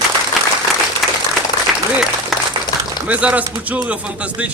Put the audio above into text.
Ми зараз почули фантастичні.